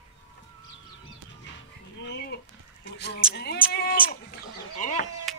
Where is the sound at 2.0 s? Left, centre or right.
Left.